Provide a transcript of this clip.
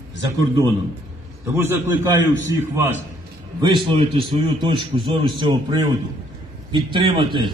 За кордоном. Тому закликаю всіх вас висловити свою точку зору з цього приводу, підтримати.